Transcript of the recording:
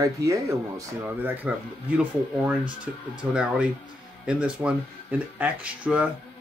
IPA almost, you know, I mean, that kind of beautiful orange tonality in this one, an extra